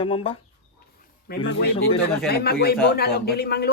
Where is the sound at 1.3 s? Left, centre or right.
Left.